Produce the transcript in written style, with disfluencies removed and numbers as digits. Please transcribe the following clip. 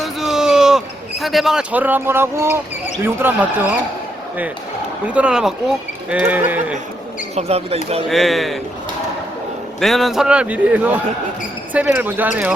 선수 상대방을 절을 한번 하고 용돈 한번 받죠. 예. 용돈 하나 받고, 예. 감사합니다, 이사. 예. 내년은 설날 미리해서 세배를 먼저 하네요.